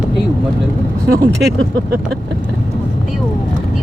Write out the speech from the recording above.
ติ้วหมดเลย ติ้ว ติ้ว